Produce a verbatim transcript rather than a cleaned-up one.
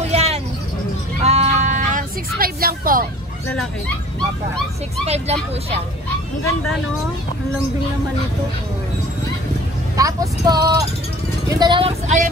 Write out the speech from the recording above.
Yan. Ah, six five lang po. Lalaki. Opo. six five lang po siya. Ang ganda, no? Ang lambing naman ito. Tapos po, yung dalawang, ay,